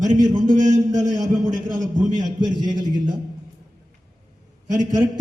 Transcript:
మరి మీరు 253 ఎకరాల భూమి అక్వైర్ చేయగలిగిందా? కానీ కరెక్ట్.